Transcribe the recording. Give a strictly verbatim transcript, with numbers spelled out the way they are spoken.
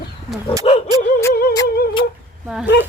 Ba.